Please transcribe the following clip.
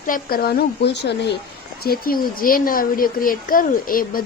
Subscribe કરવાનું ભૂલશો નહીં, જેથી હું જે નવા વિડીયો ક્રિએટ કરું એ.